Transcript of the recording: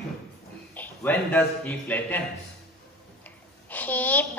When does he play tennis? He